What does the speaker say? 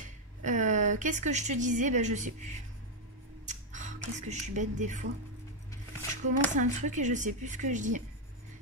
Qu'est-ce que je te disais? Ben, je sais plus. Oh, qu'est-ce que je suis bête des fois. Je commence un truc et je sais plus ce que je dis.